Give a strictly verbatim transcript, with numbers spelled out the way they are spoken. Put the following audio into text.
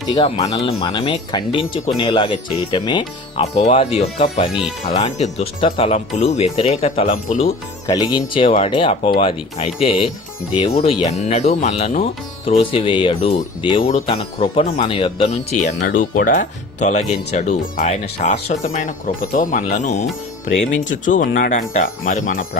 రీతిగా మనల్ని మనమే ఖండించుకునేలాగా చేయటమే అపవాది యొక్క పని. అలాంటి దుష్ట తలంపులు, వ్యతిరేక తలంపులు కలిగించేవాడే అపవాది. అయితే దేవుడు ఎన్నడూ మనలను త్రోసివేయడు. దేవుడు తన కృపను మన యొద్ద నుంచి ఎన్నడూ కూడా తొలగించడు. ఆయన శాశ్వతమైన కృపతో మనలను ప్రేమించుచూ ఉన్నాడంట. మరి మన.